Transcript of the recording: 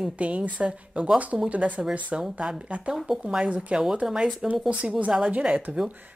Intensa. Eu gosto muito dessa versão, tá? Até um pouco mais do que a outra, mas eu não consigo usá-la direto, viu?